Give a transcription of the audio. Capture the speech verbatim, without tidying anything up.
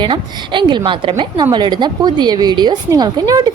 എങ്കിൽ മാത്രമേ നമ്മളിടുന്ന പുതിയ വീഡിയോസ് നിങ്ങൾക്ക് നോട്ടിഫിക്കേഷൻ.